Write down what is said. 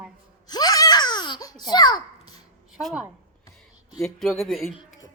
হ্যাঁ, সব। সবার। একটু আগে এই।